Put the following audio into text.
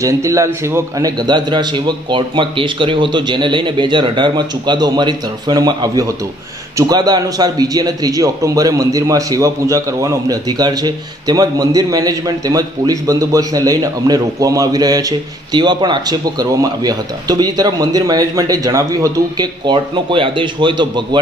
જયંતિલાલ સેવક અને ગદાધરા સેવક કોર્ટમાં કેસ કર્યો હતો, જેને લઈને 2018માં ચુકાદો અમારી તરફેણમાં આવ્યો હતો. ચુકાદા અનુસાર 2જી અને 3જી ઓક્ટોબરે મંદિરમાં સેવા પૂજા કરવાનો અમને અધિકાર છે, તેમજ મંદિર મેનેજમેન્ટ તેમજ પોલીસ બંદોબસ્તને લઈને અમને રોકવામાં આવી રહ્યા છે તેવા પણ આક્ષેપો કરવામાં આવ્યા હતા. તો બીજી તરફ મંદિર મેનેજમેન્ટે જણાવ્યું હતું કે કોર્ટનો કોઈ આદેશ હોય તો ભગવાન.